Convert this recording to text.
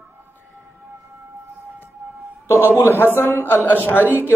तो अबुल हसन अल अशअरी के।